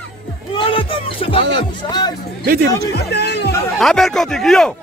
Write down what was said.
მიდი ბიჭო. აპერკოტი გიო.